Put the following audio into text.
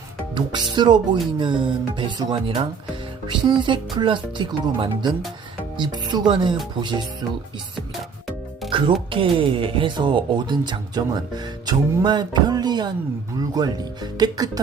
녹슬어 보이는 배수관이랑 흰색 플라스틱으로 만든 입수관을 보실 수 있습니다. 그렇게 해서 얻은 장점은 정말 편리한 물관리, 깨끗한.